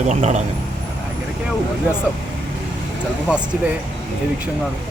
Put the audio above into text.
ആയതുകൊണ്ടാണ് അങ്ങനെ. അങ്ങനെയൊക്കെയാവും ഒരു രസം. ചിലപ്പോൾ first day eviction കാണും.